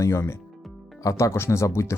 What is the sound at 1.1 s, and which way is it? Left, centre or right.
Speech, left.